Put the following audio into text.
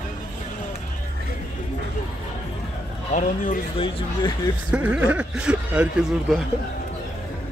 Aranıyoruz dayıcım diye hepsi burada. Herkes burada.